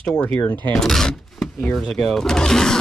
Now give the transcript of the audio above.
Store here in town years ago.